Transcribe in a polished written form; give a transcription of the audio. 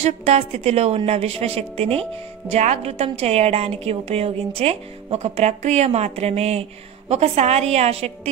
సుషుప్తా స్థితిలో ఉన్న విశ్వశక్తిని జాగృతం చేయడానికి ఉపయోగించే ఒక ప్రక్రియ మాత్రమే. ఒకసారి ఆ శక్తి